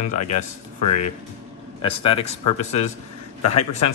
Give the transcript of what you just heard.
I guess for aesthetics purposes. The Hypersense